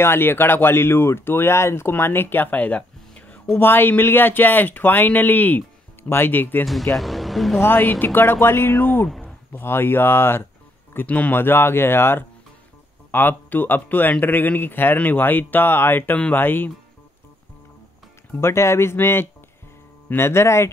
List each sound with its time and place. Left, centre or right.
0.0 s speech: left
3.5 s speech: left
6.6 s speech: centre
7.6 s speech: left
11.1 s speech: left
11.3 s speech: left
18.4 s speech: left